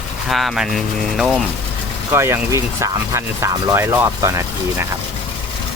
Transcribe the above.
ถ้ามันนุ่มก็ยังวิ่ง 3,300 รอบต่อนาทีนะครับ